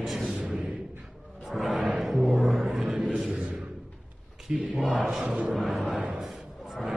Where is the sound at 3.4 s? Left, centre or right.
Right.